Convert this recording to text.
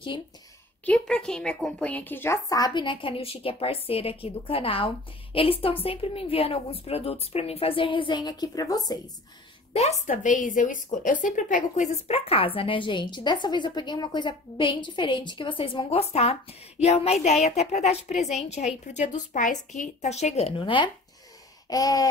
Que pra quem me acompanha aqui já sabe, né, que a Newchic é parceira aqui do canal. Eles estão sempre me enviando alguns produtos pra mim fazer resenha aqui pra vocês. Desta vez eu escolho, eu sempre pego coisas pra casa, né, gente? Dessa vez eu peguei uma coisa bem diferente que vocês vão gostar. E é uma ideia até pra dar de presente aí pro Dia dos Pais que tá chegando, né?